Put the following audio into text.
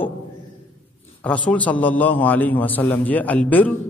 Rasoul sallallahu alayhi wa sallam dir, "Al-birr